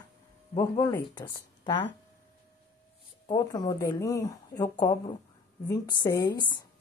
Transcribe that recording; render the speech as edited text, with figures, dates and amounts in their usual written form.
borboletas, tá? Outro modelinho, eu cobro 26.